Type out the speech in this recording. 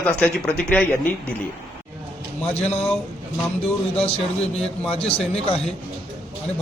असल्याची प्रतिक्रिया यांनी दिली. माझे नाव नामदेव रोहिदास शेडवे. मी एक माजी सैनिक आहे आणि.